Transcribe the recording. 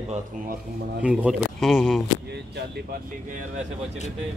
Bathroom वाथरूम बना बहुत। ये चाली पाली के यार वैसे बच रहे थे।